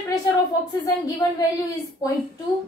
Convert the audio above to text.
Pressure of oxygen given value is 0.2.